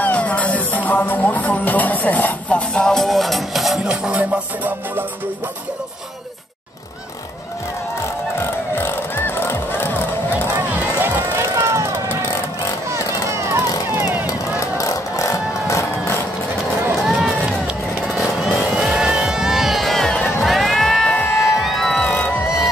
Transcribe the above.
De su mano un montón lo necesita sabor y los problemas se van volando igual que los males.